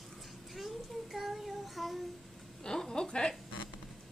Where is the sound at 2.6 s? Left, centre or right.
Left.